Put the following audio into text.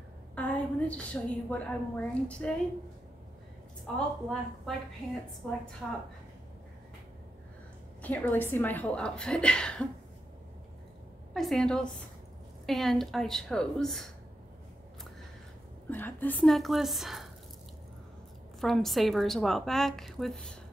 I wanted to show you what I'm wearing today. It's all black, black pants, black top. Can't really see my whole outfit. My sandals. And I got this necklace from Savers a while back with